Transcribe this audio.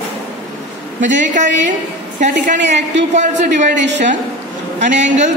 म्हणजे हे काय येईल? ह्या ठिकाणी ॲक्टिव्ह पार्टचं डिवायडेशन आणि अँगल.